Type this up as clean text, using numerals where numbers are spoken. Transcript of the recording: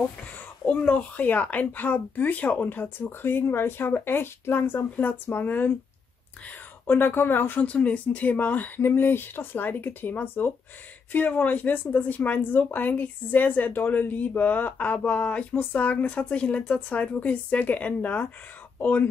Um noch ja ein paar Bücher unterzukriegen, weil ich habe echt langsam Platzmangel. Und da kommen wir auch schon zum nächsten Thema, nämlich das leidige Thema Sub. Viele von euch wissen, dass ich meinen Sub eigentlich sehr, sehr dolle liebe, aber ich muss sagen, das hat sich in letzter Zeit wirklich sehr geändert. Und